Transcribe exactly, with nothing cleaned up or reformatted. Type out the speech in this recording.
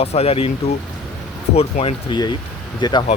দশ হাজার into four point three eight যেটা হবে।